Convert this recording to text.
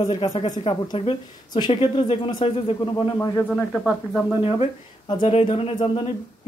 গজের কাছাকাছি কাপড় থাকবে। সো সেক্ষেত্রে যে কোনো সাইজে যে কোনো বর্ণের মানুষের জন্য একটা পারফেক্ট জামদানি হবে। আর যারা এই ধরনের জামদানি